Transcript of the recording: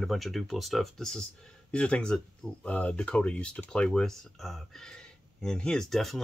A bunch of Duplo stuff. These are things that Dakota used to play with, and he is definitely.